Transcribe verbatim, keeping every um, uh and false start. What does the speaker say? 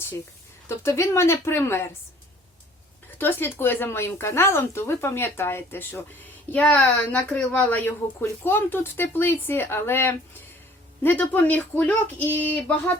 Тобто він мене примерз. Хто слідкує за моїм каналом, то ви пам'ятаєте, що я накривала його кульком тут в теплиці, але не допоміг кульок і багато.